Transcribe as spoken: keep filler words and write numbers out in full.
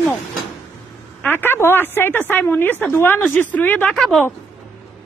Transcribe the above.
Acabou. A seita simonista do ânus destruído acabou.